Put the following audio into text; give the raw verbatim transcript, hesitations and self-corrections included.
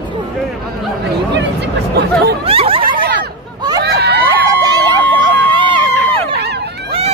이분이 찍고 싶어.